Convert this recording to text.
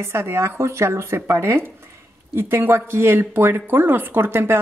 De ajos, ya los separé. Y tengo aquí el puerco, los corté en pedazos.